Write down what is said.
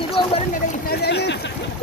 Gua baru nggak ada tenaganya.